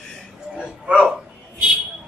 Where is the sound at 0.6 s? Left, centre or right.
Centre.